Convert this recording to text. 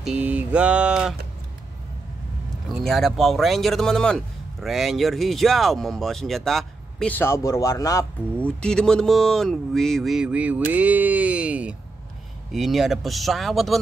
Tiga. Ini ada Power Ranger teman-teman. Ranger hijau membawa senjata pisau berwarna putih teman-teman. Wih, wih, wih, wih. Ini ada pesawat.